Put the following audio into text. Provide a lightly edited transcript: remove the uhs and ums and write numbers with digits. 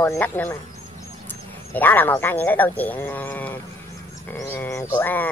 Nấp nữa mà. Thì đó là một trong những cái câu chuyện của.